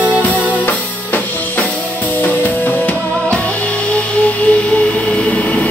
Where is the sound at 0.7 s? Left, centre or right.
Left.